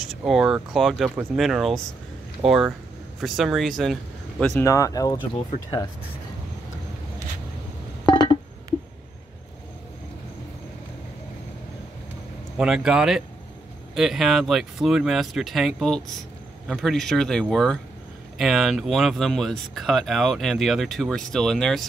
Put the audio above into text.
Or clogged up with minerals, or for some reason was not eligible for tests. When I got it, it had like Fluidmaster tank bolts. I'm pretty sure they were, and one of them was cut out and the other two were still in there.